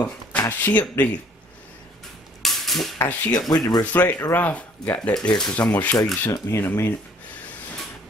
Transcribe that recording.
I shipped with the reflector off. Got that there because I'm going to show you something here in a minute.